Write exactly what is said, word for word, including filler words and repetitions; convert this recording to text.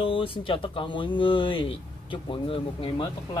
Hello, xin chào tất cả mọi người. Chúc mọi người một ngày mới tốt lành.